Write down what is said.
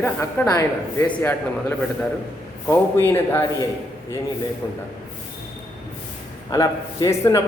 అక్కడ ఆయన వేసి ఆటను మొదలు పెడతారు. కౌపీన దారి అయి ఏమీ లేకుండా అలా చేస్తున్నప్పుడు.